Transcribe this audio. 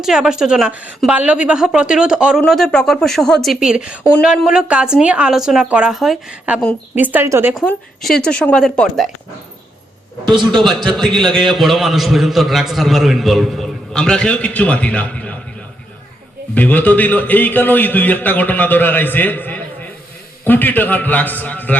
আবাস যোজনা, বাল্যবিবাহ প্রতিরোধ, অরুণোদয় প্রকল্প সহ জিপির উন্নয়নমূলক কাজ নিয়ে আলোচনা করা হয় এবং বিস্তারিত দেখুন শিলচর সংবাদের পর্দায়। ছোট ছোট বাচ্চার থেকে লাগাইয়া বড় মানুষ পর্যন্ত ড্রাগস কারবারও ইনভলভ। আমরা কেউ কিচ্ছু মাতি না। বিগত দিন এইখানেও দুই একটা ঘটনা ধরা খাইছে, কোটি টাকা ড্রাগস।